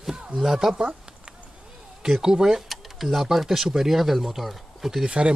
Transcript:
La tapa que cubre la parte superior del motor. Utilizaremos